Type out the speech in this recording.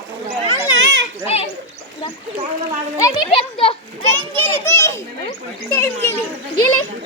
ए, मी फेकतो. चेन गेली तुई. चेन गेली. गेली.